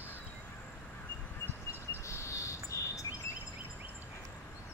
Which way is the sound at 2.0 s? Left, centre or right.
Left.